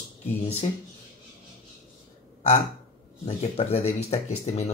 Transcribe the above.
15 a, no hay que perder de vista que este menos